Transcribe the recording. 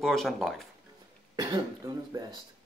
Live. We doen ons best.